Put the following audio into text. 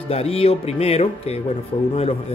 Darío I, que bueno, fue uno de los